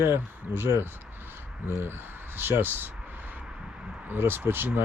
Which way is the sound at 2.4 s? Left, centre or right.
Right.